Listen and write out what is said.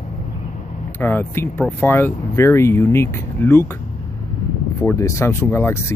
Theme profile, very unique look for the Samsung Galaxy.